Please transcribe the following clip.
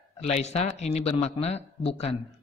Laisa ini bermakna bukan.